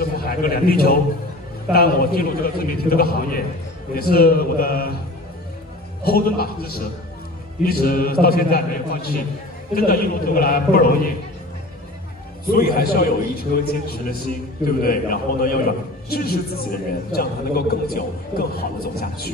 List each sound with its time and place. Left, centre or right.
0.0 s a man's voice: left
6.0 s a man's voice: left
12.5 s a man's voice: left